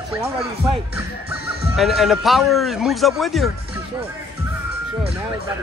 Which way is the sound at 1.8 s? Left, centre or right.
Centre.